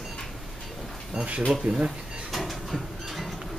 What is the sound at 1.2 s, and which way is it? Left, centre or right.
Speech, right.